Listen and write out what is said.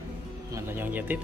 Mình là dọn dẹp tiếp.